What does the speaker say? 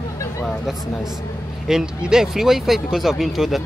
Wow, that's nice. And is there free Wi-Fi? Because I've been told that